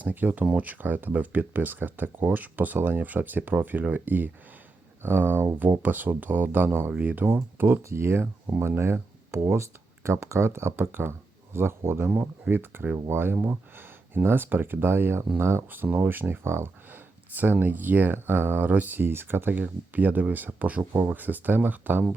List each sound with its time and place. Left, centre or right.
0.0 s speech: right
5.5 s speech: right
7.0 s speech: right
7.8 s speech: right
8.4 s speech: right
13.1 s speech: right
17.3 s speech: right
19.5 s speech: right